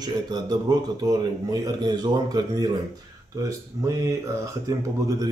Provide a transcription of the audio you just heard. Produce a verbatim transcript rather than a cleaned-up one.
Это добро, которое мы организовываем, координируем. То есть мы хотим поблагодарить.